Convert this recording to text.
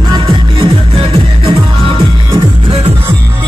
(no speech)